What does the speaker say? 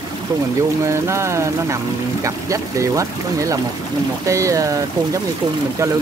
Khuôn hình vuông nó nằm cặp vách đều hết, có nghĩa là một cái khuôn giống như khuôn mình cho lươn.